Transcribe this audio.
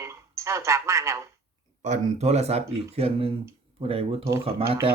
โทรศัพท์มาแล้ว อันโทรศัพท์อีกเครื่องหนึงผู้ใดวุโทรเข้ามาแต่